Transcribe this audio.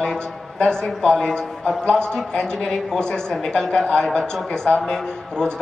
Nursing college और plastic engineering courses से निकलकर आए बच्चों के सामने रोजगार।